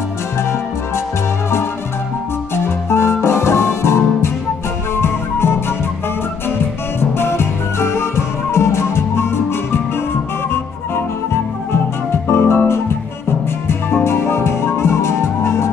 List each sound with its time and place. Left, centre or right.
0.4 s music: left
2.5 s music: left
4.9 s flute: left
7.0 s music: left
11.7 s music: left